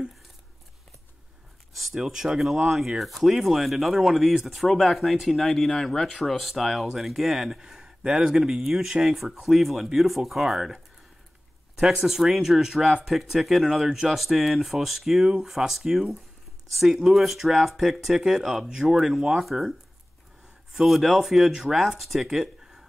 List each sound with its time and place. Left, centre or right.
1.7 s speech: centre
11.8 s speech: centre
20.7 s speech: centre